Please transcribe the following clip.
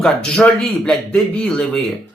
Джолі, блядь, дебіли ви.